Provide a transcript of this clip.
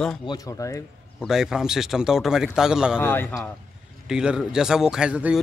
वो छोटा है। वो डायफ्राम सिस्टम था, ऑटोमेटिक ताकत लगा देता। हाँ। टीलर जैसा वो खींच देते।